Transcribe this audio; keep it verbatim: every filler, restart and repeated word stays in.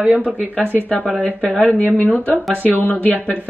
Avión porque casi está para despegar en diez minutos. Ha sido unos días perfectos.